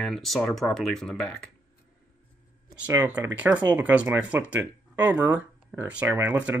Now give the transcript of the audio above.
And solder properly from the back. So, got to be careful because when I flipped it over, or sorry, when I lifted it